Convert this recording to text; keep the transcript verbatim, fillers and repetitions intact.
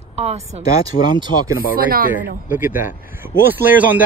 Awesome. That's what I'm talking about right there. Phenomenal. Look at that. Wolf Slayer's on that.